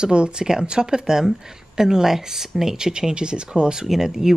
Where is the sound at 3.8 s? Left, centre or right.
Centre.